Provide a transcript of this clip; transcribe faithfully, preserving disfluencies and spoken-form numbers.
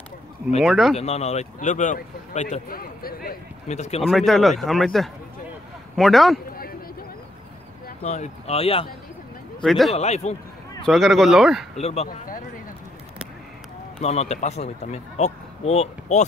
More down? No, no, right. A little bit right there. Mientras que no se I'm right there. Look, I'm right there. More down? No, uh, yeah. Right there? La light, fool. So I gotta go lower? A little bit. No, no, te pasas, güey, también. Oh, oh, oh.